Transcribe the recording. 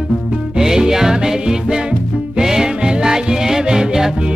Ella me dice que me la lleve de aquí.